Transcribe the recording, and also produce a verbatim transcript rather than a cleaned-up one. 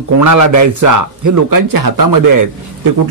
कोणाला द्यायचा हे लोकांच्या हातामध्ये आहेत. ते कुठल्या.